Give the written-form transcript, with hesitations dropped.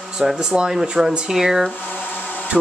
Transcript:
So I have this line which runs here to